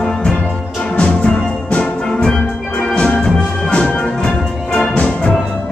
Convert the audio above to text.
(no speech)